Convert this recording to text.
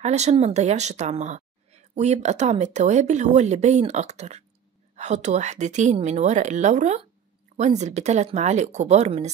علشان ما نضيعش طعمها ويبقى طعم التوابل هو اللي باين أكتر. أحط واحدتين من ورق اللورة وانزل ب3 معالق كبار من.